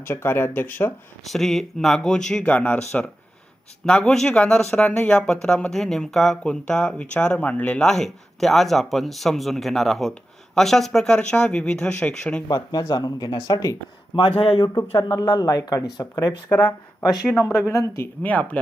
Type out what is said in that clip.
कार्याध्यक्ष श्री नागोजी गाणार sir. Ngozi गाणार सरांनी या पत्रामध्ये नेमका कोणता विचार मांडलेला आहे ते आज आपण समजून घेणार आहोत. अशाच प्रकारच्या विविध शैक्षणिक बातम्या जाणून घेण्यासाठी माझ्या या यूट्यूब चॅनलला लाईक आणि सबस्क्राईब करा, अशी नम्र विनंती मी आपल्या.